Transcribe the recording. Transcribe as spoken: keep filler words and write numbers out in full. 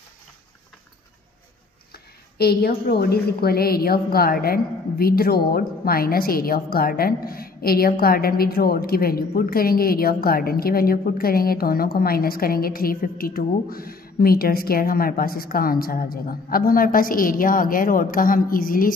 Area of road is equal है area of garden with road minus area of garden. Area of garden with road की value put करेंगे, area of garden की value put करेंगे, दोनों को minus करेंगे, three fifty two metre square हमारे पास इसका आंसर आ जाएगा। अब हमारे पास एरिया आ गया रोड का, हम इजीली।